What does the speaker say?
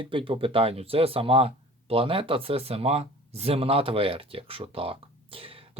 Відповідь по питанню: це сама планета, це сама земна твердь, якщо так.